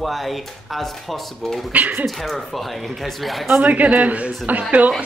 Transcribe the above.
Way as possible because it's terrifying in case we accidentally do it, isn't it? I feel